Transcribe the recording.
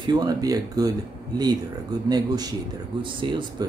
If you want to be a good leader, a good negotiator, a good salesperson,